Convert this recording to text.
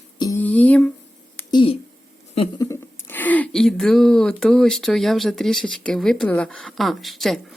І до того, що я вже трішечки виплела. А, ще.